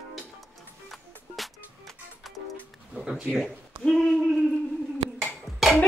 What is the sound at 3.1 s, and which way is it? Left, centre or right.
Speech, centre.